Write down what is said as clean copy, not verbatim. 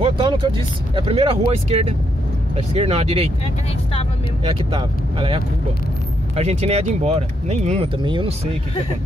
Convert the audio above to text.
Voltando ao que eu disse, é a primeira rua à esquerda. À esquerda não, à direita. É a que a gente tava mesmo. É a que tava. Ela é a Cuba. A Argentina é a de ir embora. Nenhuma também, eu não sei o que que acontece.